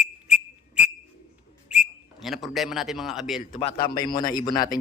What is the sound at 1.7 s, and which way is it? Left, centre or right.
A man's voice, centre.